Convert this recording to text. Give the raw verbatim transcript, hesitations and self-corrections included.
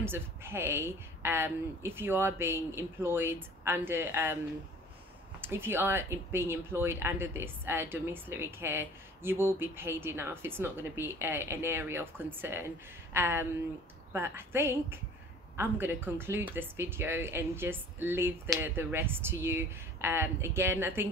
Terms of pay, um, if you are being employed under um, if you are being employed under this uh, domiciliary care, you will be paid enough. It's not gonna be a, an area of concern. Um, but I think I'm gonna conclude this video and just leave the, the rest to you. Um, again, I think